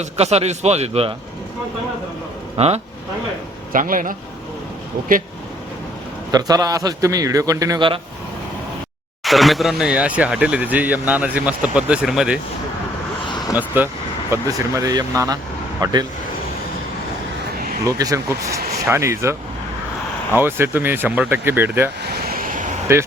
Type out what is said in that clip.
कसा रिस्पॉन्स येतो? हां, चांगला आहे ना? ओके, तर चला, असंच तुम्ही व्हिडिओ कंटिन्यू करा. तर मित्रांनो, ही अशी हॉटेल आहे त्याची एम नानाची, मस्त पद्धतशीरमध्ये, मस्त पद्धतशीरमध्ये एम नाना हॉटेल. लोकेशन खूप छान आहे हिचं. अवश्य तुम्ही 100% भेट द्या. टेस्ट.